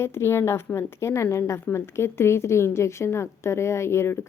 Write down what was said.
3.5 ಮಂತ್ಗೆ, 9.5 ಮಂತ್ಗೆ 3 3 injection ಹಾಕ್ತಾರೆ ಎರಡು.